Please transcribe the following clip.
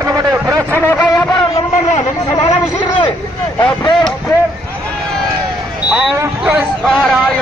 फिर अच्छा मौका यहाँ पर नंबर 9, लेकिन संभाला मुशीर ने और फिर आउट का इशारा।